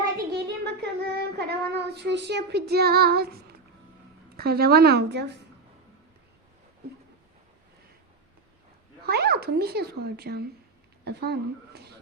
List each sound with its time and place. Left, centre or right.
0.2 s child singing: right
4.4 s speech: right
9.0 s speech: right